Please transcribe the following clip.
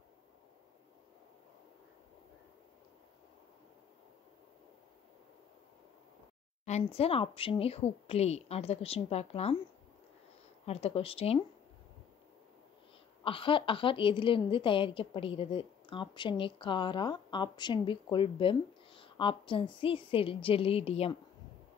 Answer option A Hooghly. அடுத்த question பார்க்கலாம். அடுத்த கொஸ்டின், அகர் அகர் எதிலிருந்து தயாரிக்கப்படுகிறது? ஆப்ஷன் ஏ காரா, option B கொல்பெம், option C Gelidium.